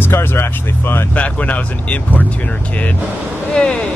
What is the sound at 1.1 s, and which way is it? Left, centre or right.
Speech, left.